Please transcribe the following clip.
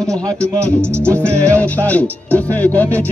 No rap, mano, você é otário, você é igual.